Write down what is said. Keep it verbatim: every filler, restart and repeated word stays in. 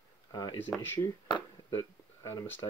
uh, is an issue that and a mistake.